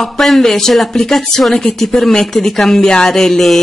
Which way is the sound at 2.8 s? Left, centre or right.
Centre.